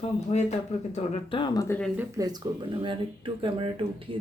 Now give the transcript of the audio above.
হয়ে তারপর কিন্তু অর্ডারটা আমাদের এন্ডে প্লেস করবেন। আমি আর একটু ক্যামেরাটা উঠিয়ে।